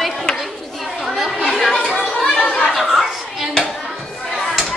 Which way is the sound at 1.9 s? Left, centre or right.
Left.